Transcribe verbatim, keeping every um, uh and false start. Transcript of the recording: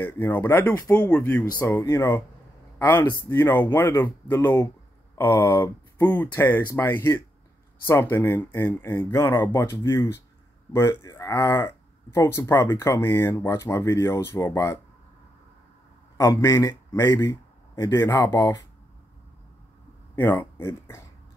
You know, but I do food reviews, so, you know, I understand, you know, one of the, the little uh, food tags might hit something and, and, and garner a bunch of views, but I folks will probably come in, watch my videos for about a minute, maybe, and then hop off. You know, it,